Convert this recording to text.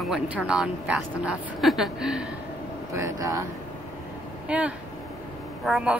Wouldn't turn on fast enough. But yeah, we're almost.